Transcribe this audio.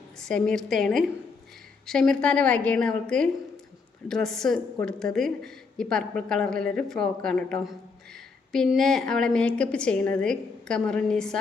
ഷമീർത്തയാണ്. ഷമീർത്താന്റെ വകയാണ് അവൾക്ക് ഡ്രസ്സ് കൊടുത്തത്. ഈ പർപ്പിൾ കളറിലുള്ളൊരു ഫ്രോക്കാണ് കേട്ടോ. പിന്നെ അവളെ മേക്കപ്പ് ചെയ്യുന്നത് കമറുന്നീസ.